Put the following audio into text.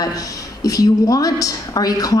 If you want our economy